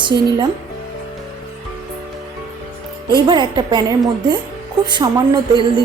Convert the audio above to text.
নিলাম। এইবার একটা প্যানের মধ্যে খুব সামান্য তেল।